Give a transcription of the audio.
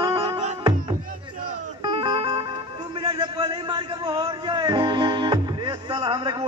2 minute से पहले ही मार के बहर जाए। रे साला हमरा के।